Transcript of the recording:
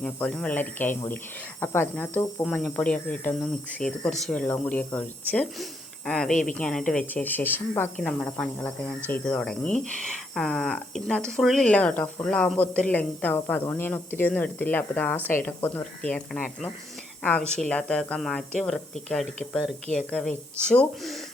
മുരിങ്ങക്കോലും വെള്ളരിക്കായും കൂടി. അപ്പോൾ അതിനകത്ത് ഉപ്പും മഞ്ഞൾപ്പൊടിയൊക്കെ ഇട്ടൊന്ന് മിക്സ് ചെയ്ത് കുറച്ച് വെള്ളവും കൂടിയൊക്കെ ഒഴിച്ച് വേവിക്കാനായിട്ട് വെച്ചതിന് ശേഷം ബാക്കി നമ്മുടെ പണികളൊക്കെ ഞാൻ ചെയ്ത് തുടങ്ങി. ഇതിനകത്ത് ഫുള്ളില്ല കേട്ടോ, ഫുള്ളാകുമ്പോൾ ഒത്തിരി ലെങ്ത് ആവും. അപ്പോൾ അതുകൊണ്ട് ഞാൻ ഒത്തിരി ഒന്നും എടുത്തില്ല. അപ്പോൾ ആ സൈഡൊക്കെ ഒന്ന് വൃത്തിയാക്കണമായിരുന്നു. ആവശ്യമില്ലാത്തതൊക്കെ മാറ്റി വൃത്തിക്ക് അടുക്കി പെറുക്കിയൊക്കെ വെച്ചു.